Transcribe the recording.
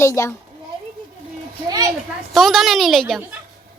લઈ જાઉં તો હું તને નહીં લઈ જાઉં.